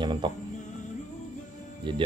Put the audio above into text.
Mentok. Jadi